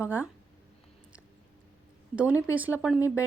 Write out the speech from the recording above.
बघा, दोन्ही पीसला पण मी.